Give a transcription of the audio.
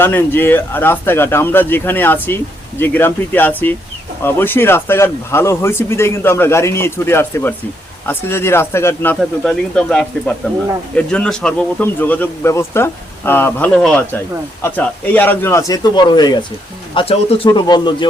জানেন যে রাস্তাঘাট, আমরা যেখানে আছি, যে গ্রামটিতে আছি, অবশ্যই রাস্তাঘাট ভালো হয়েছে বিধায় কিন্তু আমরা গাড়ি নিয়ে ছুটে আসতে পারছি। আজকে যদি রাস্তাঘাট না থাকতো তাহলে কিন্তু আমরা আসতে পারতাম না। এর জন্য সর্বপ্রথম যোগাযোগ ব্যবস্থা ভালো হওয়া চাই। আচ্ছা, এই আরেকজন আছে, এত বড় হয়ে গেছে। আচ্ছা, ও তো ছোট বললো যে।